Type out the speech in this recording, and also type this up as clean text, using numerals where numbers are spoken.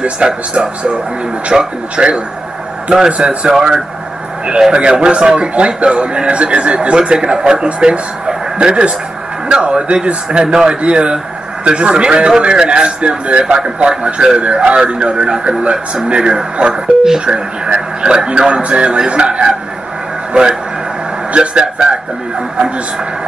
This type of stuff. So, I mean, the truck and the trailer. No, I understand. So our, again, we're What's the complaint though? I mean, is it taking up parking space? They're just, no, they just had no idea. They're just For me to go there and ask them if I can park my trailer there, I already know they're not going to let some nigga park a trailer here. Like, you know what I'm saying? Like, it's not happening. But just that fact, I mean, I'm just.